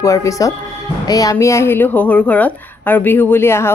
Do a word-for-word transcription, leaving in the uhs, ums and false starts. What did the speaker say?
পোৱাৰ পিছত। এই আমি আহিলোঁ শহুৰ ঘৰত আৰু বিহু বুলি অহা।